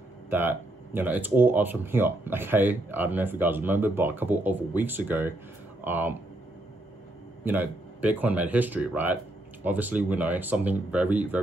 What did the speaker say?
That, you know, it's all up from here, okay? I don't know if you guys remember, but a couple of weeks ago, you know, Bitcoin made history, right? Obviously, we know something very, very